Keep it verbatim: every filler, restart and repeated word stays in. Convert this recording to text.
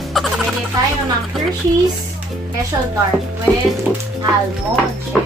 Bumili tayo ng Hershey's Special Dark with almond.